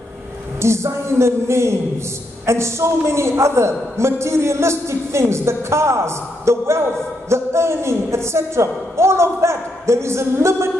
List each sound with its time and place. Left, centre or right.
0.6 s a man's voice: right